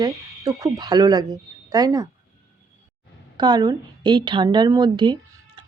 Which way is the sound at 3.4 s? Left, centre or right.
Centre.